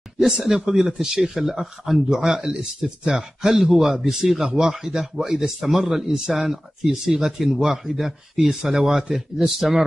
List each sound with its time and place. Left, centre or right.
0.2 s speech: centre